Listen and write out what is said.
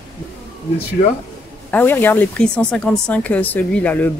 Il y a celui-là. Ah oui, regarde les prix 155 celui-là, le